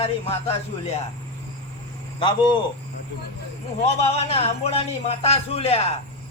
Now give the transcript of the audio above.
તારી માતા શું લ્યા બાબુ? હું હો બાવાના આંબોડાની માતા શું લ્યા?